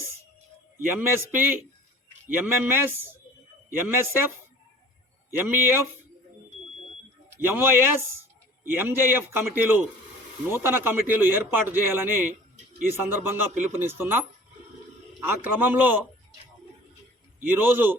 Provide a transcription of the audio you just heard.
MSP, MMS, MSF, MEF, MYS, MJF కమిటీలు నూతన కమిటీలు ఏర్పాటు చేయాలని ఈ సందర్భంగా పిలుపునిస్తున్నాం. ఆ క్రమంలో ఈరోజు.